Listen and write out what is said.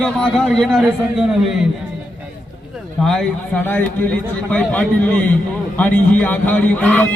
माघार घेणारे संघ नव्हे. काय चढाई केली चिन्मय पाटीलनी आणि ही आघाडी मोडत.